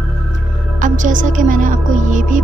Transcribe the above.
अब जैसा कि मैंने आपको ये भी